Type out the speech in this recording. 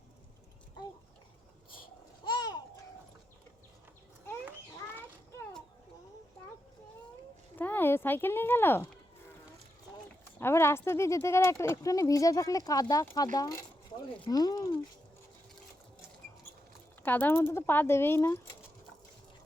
তাই সাইকেল নিয়ে গেল। আবার রাস্তা দিয়ে যেতে গেলে একটুখানি ভিজা থাকলে কাদা কাদা। কাদার মধ্যে তো পা দেবেই না।